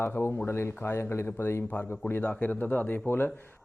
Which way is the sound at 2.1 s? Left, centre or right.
Left.